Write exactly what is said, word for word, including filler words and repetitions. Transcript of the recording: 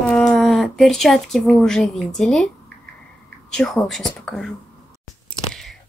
А, перчатки вы уже видели. Чехол сейчас покажу.